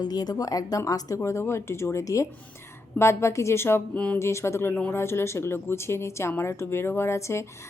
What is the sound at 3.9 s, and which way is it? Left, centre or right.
Speech, centre.